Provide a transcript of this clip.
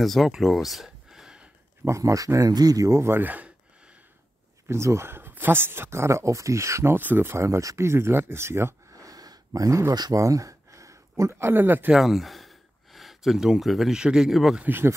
Sorglos. Ich mache mal schnell ein Video, weil ich bin so fast gerade auf die Schnauze gefallen, weil spiegelglatt ist hier. Mein lieber Schwan. Und alle Laternen sind dunkel. Wenn ich hier gegenüber mich eine